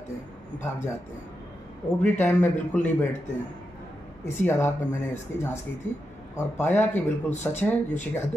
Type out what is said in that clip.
हैं, भाग जाते हैं, ओपीडी टाइम में बिल्कुल नहीं बैठते हैं। इसी आधार पर मैंने इसकी जांच की थी और पाया कि बिल्कुल सच है जो शिकायत।